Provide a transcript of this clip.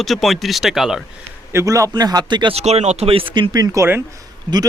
হচ্ছে 35টা কালার। এগুলো আপনি হাতে কাজ করেন অথবা স্ক্রিন প্রিন্ট করেন, দুটো।